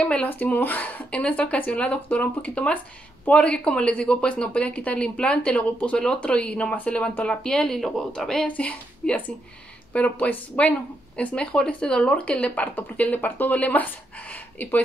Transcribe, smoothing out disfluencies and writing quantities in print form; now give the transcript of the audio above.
Me lastimó en esta ocasión la doctora un poquito más, porque como les digo, pues no podía quitar el implante, luego puso el otro y nomás se levantó la piel y luego otra vez y así. Pero pues bueno, es mejor este dolor que el de parto, porque el de parto duele más. Y pues